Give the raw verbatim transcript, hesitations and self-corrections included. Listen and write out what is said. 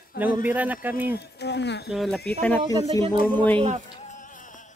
Nangumbira na kami. Oo nga. So, lapitan natin si Momoy.